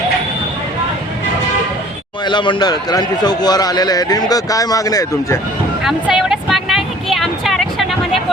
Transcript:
महिला मंडळ क्रांती चौकवर आलेले आहे. नेमकं काय मागण्या आहे तुमच्या? आमचं एवढंच मागणं आहे की आमच्या आरक्षणामध्ये.